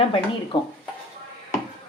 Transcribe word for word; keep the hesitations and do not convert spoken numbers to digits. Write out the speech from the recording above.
பண்ணியிருக்கோம்.